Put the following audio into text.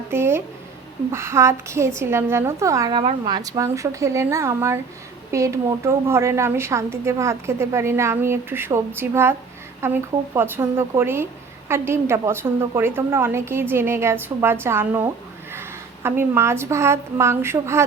রাতে ভাত খেয়েছিলাম জানো তো, আর আমার মাছ মাংস খেলে না আমার পেট মোটেও ভরে না, আমি শান্তিতে ভাত খেতে পারি না। আমি একটু সবজি ভাত আমি খুব পছন্দ করি, আর ডিমটা পছন্দ করি। তোমরা অনেকেই জেনে গেছো বা জানো। আমি মাছ ভাত মাংস ভাত।